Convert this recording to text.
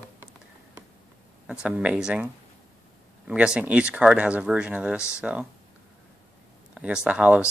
That's amazing. I'm guessing each card has a version of this, so I guess the holo